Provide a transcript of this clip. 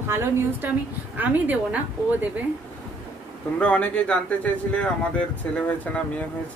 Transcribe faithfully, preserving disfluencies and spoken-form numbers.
ভালো নিউজটা আমি আমি দেবো না, ও দেবে। তোমরা অনেকেই জানতে চেয়েছিলে আমাদের ছেলে হয়েছে না মেয়ে হয়েছে।